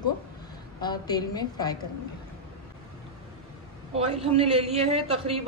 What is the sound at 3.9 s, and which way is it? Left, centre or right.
A man's voice, centre.